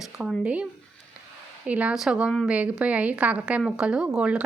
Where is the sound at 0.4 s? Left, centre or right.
Right.